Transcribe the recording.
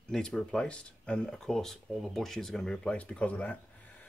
need to be replaced, and of course all the bushes are going to be replaced because of that.